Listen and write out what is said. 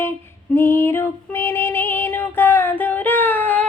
నీ రుక్మిణి నేను కాదురా.